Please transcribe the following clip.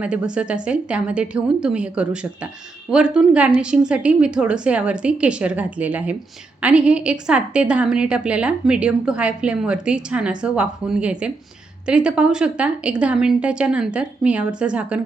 मध्ये बसत असेल त्यामध्ये ठेवून तुम्ही हे करू शकता. वरतून गार्निशिंगसाठी मी थोडंसं यावरती केशर घातलेलं आहे आणि हे एक 7 ते 10 मिनिट आपल्याला मीडियम टू हाय फ्लेमवरती छान असं वाफवून घ्यायचे. तर इथं पाहू शकता, एक 10 मिनिटाच्या नंतर मी यावरचं झाकण.